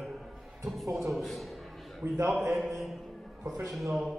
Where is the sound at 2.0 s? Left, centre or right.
Right.